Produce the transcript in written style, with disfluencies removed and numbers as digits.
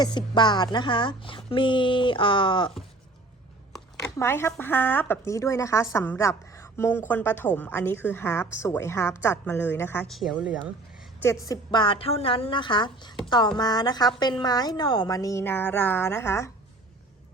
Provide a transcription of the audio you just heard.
70 บาทนะคะ มี ไม้ฮับฮาร์ปแบบนี้ด้วยนะคะสำหรับมงคลปฐมอันนี้คือฮาร์ปสวยฮาร์ปจัดมาเลยนะคะ เขียวเหลือง 70 บาทเท่านั้นนะคะ ต่อมานะคะเป็นไม้หน่อมณีนารานะคะ